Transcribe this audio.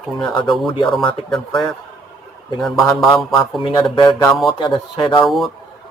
Parfumnya agak woody, aromatik dan fresh. Dengan bahan-bahan parfum ini ada bergamot, ada cedarwood,